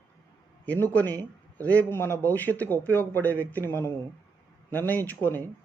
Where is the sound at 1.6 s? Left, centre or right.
Centre.